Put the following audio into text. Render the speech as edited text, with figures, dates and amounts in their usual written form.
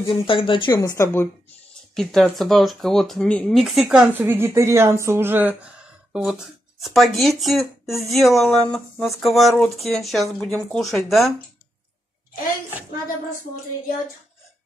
Будем тогда, чем мы с тобой питаться? Бабушка вот мексиканцу, вегетарианцу уже вот спагетти сделала на сковородке. Сейчас будем кушать, да? Надо просмотры делать.